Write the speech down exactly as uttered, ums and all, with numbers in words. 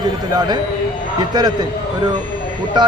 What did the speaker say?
സാഹചര്യത്തിലാണ് ഇത്തരത്തിൽ ഒരു കൂട്ടായ.